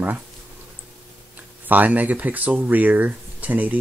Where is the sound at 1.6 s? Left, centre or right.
Right.